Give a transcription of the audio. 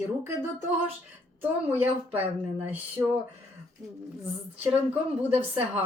Руки до того ж, тому я впевнена, що з черенком буде все гарно.